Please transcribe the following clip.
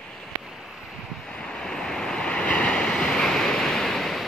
(no speech)